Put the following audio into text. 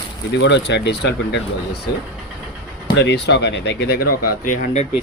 ఇది కూడా వచ్చాయి digital printed blouses. ఇప్పుడు రీస్టాక్ అనేది దగ్గర దగ్గర ఒక 300.